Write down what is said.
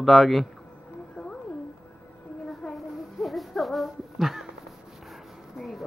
Doggy. Where are you going? You're gonna hide in between the pillows. There you go.